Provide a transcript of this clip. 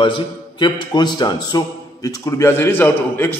Was kept constant. So it could be as a result of